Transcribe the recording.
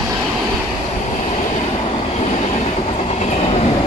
(no speech)